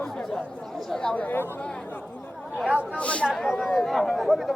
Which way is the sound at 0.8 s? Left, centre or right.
Centre.